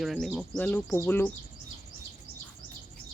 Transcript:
చూడండి, మొగ్గలు, పువ్వులు.